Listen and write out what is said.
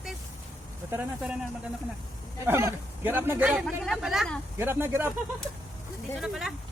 O, tara na, tara na, mag-ano ka na. Get up na, get up. Pala. Get up na, get up. Dito na pala.